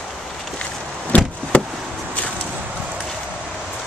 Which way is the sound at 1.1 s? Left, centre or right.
Left.